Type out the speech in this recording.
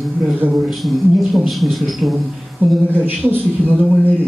Разговоры с ним. Не в том смысле, что он иногда читал стихи, но довольно редко.